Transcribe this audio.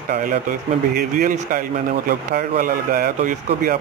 Style है। तो इसमें बिहेवियरल स्टाइल मैंने मतलब थर्ड वाला लगाया, तो इसको भी आप।